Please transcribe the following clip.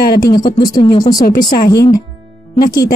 Darating ako't gusto niyo akong sorpresahin. Nakita